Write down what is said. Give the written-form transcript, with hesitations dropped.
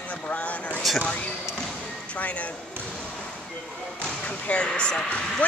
LeBron, or are you trying to compare yourself?